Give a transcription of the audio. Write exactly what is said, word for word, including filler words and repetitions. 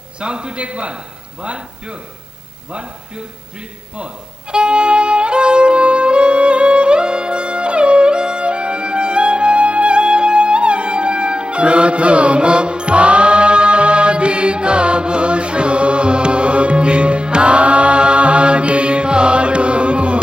Song two take one. One, two. One, two, three, four. প্রথম আদি তব শক্তি আদি পরম।